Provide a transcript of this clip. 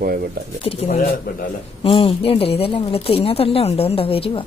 ഇരിക്കുന്നുണ്ട്. ഇതുണ്ടല്ലേ, ഇതെല്ലാം വെളുത്ത് ഇതിനകത്തെല്ലാം ഉണ്ട്. ഉണ്ടോ വരുവാ.